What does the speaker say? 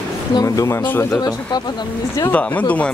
Мы думаем, что это. Что папа нам не сделал. Да, мы думаем.